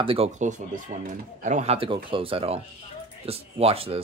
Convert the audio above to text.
Have to go close with this one, man. I don't have to go close at all. Just watch this.